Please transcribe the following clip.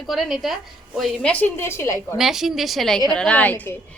করেন এটা ওই মেশিন দিয়ে সেলাই করা, মেশিন দিয়ে সেলাই করা, রাইট।